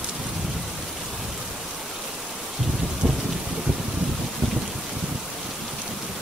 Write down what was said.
(no speech)